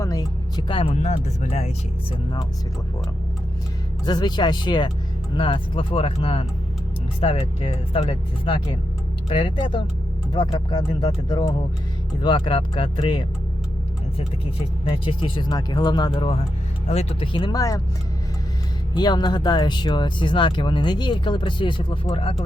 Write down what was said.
Чекаємо на дозволяючий сигнал світлофору. Зазвичай ще на світлофорах ставлять знаки пріоритету 2.1 дати дорогу і 2.3 це такі найчастіші знаки, головна дорога. Але тут їх і немає. І я вам нагадаю, що ці знаки, вони не діють, коли працює світлофор, а коли